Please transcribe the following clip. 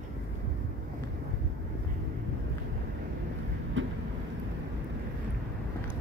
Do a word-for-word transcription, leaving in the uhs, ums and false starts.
(no speech)